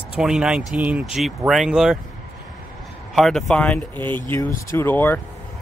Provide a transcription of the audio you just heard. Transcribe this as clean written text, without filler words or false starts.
2019 Jeep Wrangler. Hard to find a used two-door.